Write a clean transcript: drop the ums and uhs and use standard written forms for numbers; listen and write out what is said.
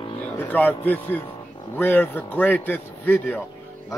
Because this is where the greatest video.